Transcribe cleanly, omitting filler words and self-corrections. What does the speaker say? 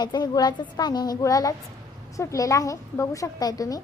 हे गुळाचंच पाणी आहे, गुळालाच सुटलेलं आहे, बघू शकताय तुम्ही.